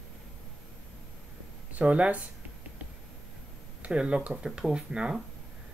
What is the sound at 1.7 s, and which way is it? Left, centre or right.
Speech, right.